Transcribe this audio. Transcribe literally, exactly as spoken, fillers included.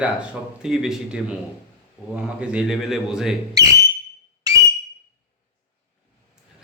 সব থেকে বেশি টেমো ও আমাকে যে লেভেলে বোঝে।